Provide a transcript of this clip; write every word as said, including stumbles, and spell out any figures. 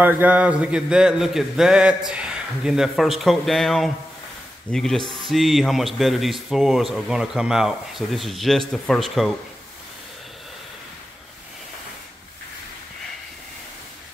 All right, guys, look at that, look at that. I'm getting that first coat down. And you can just see how much better these floors are gonna come out. So this is just the first coat.